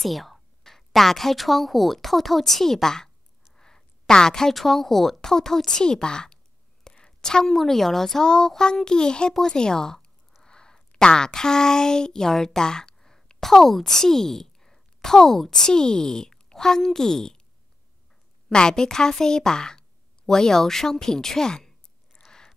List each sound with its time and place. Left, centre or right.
0.0 s a woman's voice: centre
3.5 s a sound: centre
4.1 s a woman's voice: centre
18.5 s a woman's voice: centre